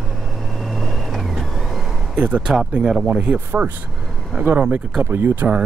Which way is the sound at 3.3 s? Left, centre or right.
Right.